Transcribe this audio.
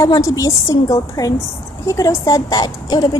I want to be a single prince. He could have said that. It would have been